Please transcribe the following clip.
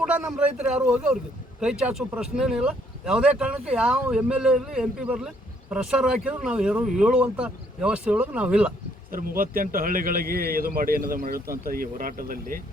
ಕೂಡ ನಮ್ಮ ರೈತರು ಯಾರು ಹೋಗಿ ಅವ್ರಿಗೆ ಕೈ ಚಾಚು ಪ್ರಶ್ನೆನೇ ಇಲ್ಲ. ಯಾವುದೇ ಕಾರಣಕ್ಕೆ ಯಾವ MLA ಇರಲಿ, MP ಬರಲಿ, ಪ್ರೆಷರ್ ಹಾಕಿದ್ರು ನಾವು ಯಾರು ಹೇಳುವಂಥ ವ್ಯವಸ್ಥೆ ಒಳಗೆ ನಾವಿಲ್ಲ. ಸರ್, 38 ಹಳ್ಳಿಗಳಿಗೆ ಇದು ಮಾಡಿ ಏನದ ಮಾಡಿರ್ತಂಥ ಈ ಹೋರಾಟದಲ್ಲಿ.